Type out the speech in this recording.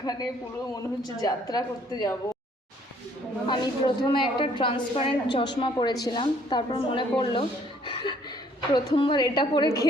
এখানে পুরো মনে হচ্ছে যাত্রা করতে যাব। আমি প্রথমে একটা ট্রান্সপারেন্ট চশমা পরেছিলাম, তারপর মনে পড়লো প্রথমবার এটা পরে।